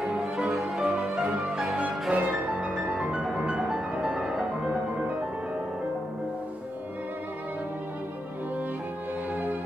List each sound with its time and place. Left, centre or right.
0.5 s music: centre
1.8 s music: right